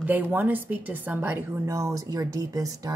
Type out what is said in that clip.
They want to speak to somebody who knows your deepest, darkest.